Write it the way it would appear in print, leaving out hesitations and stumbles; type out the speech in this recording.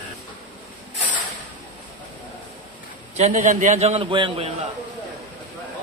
Jande jande yang jangan goyang-goyang lah.